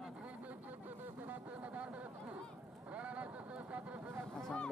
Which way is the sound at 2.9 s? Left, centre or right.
Right.